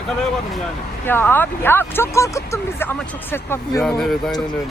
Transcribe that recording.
Yakalayamadım yani. Ya abi ya çok korkuttun bizi ama çok sert bakmıyor mu? Yani evet, aynen öyle.